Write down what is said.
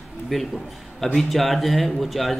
बिल्कुल। अभी चार्ज है वो चार्ज।